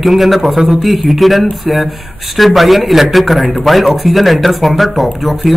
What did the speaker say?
Vacuum के अंदर process होती है heated and stirred by an electric current while oxygen enters from the top. जो oxygen